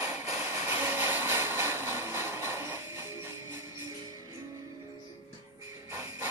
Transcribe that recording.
(no speech)